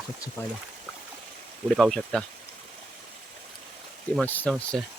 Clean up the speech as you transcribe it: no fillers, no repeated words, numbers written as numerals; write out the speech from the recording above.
स्वच्छ पाणी. पुढे पाहू शकता, ते मस्त मस्त आहे.